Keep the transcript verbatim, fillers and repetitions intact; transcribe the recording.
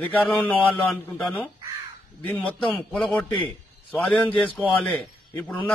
అధికారంలో ఉన్న వాళ్ళు అనుకుంటాను. దీన్ని మొత్తం కూలగొట్టి స్వాధీనం చేసుకోవాలి. ఇప్పుడున్న.